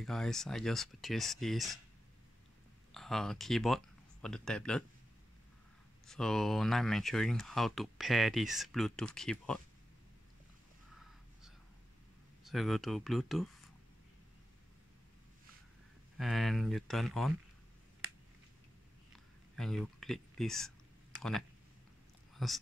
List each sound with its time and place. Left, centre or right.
0.0 s speech: centre
2.9 s speech: centre
6.0 s speech: centre
11.0 s a sound: centre
12.4 s speech: centre
16.2 s speech: centre
19.5 s speech: centre
22.3 s whispering: centre